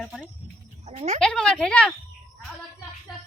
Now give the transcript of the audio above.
তারপরে না। এস বাবা, খেয়ে যা।